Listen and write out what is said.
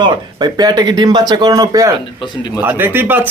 ভাই, পেয়ারটা কি ডিম বাচ্চা করানো পেয়ার? 100% ডিম বাচ্চা। আর দেখতেই পাচ্ছেন।